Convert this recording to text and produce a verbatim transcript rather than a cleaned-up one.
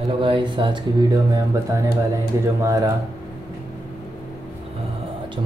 Hello guys, आज की video में हम बताने वाले हैं कि जो हमारा जो।